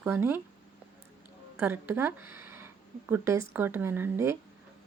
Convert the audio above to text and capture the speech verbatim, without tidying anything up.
కొని కరెక్ట్గా కుట్టేసుకోవటమేనండి.